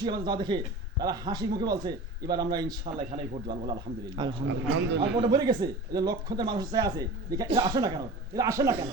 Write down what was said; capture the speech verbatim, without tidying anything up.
আমাদের যা দেখে তারা হাসি মুখে বলছে, এবার আমরা ইনশাআল্লাহ এখানেই ভোট দেবো। আলহামদুলিল্লাহ। আলহামদুলিল্লাহ। আমার মনে ভরে গেছে, এই যে লক্ষ মানুষ চায় আছে, দেখে এরা আসে না কেন, এরা আসে না কেন।